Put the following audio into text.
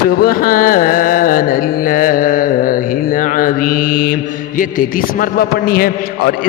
सुब्हानल्लाहिल अज़ीम। ये 33 मरतबा पढ़नी है और।